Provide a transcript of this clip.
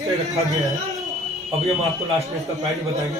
रखा गया है। अभी हम आपको लास्ट में इसका प्राइस बताएंगे।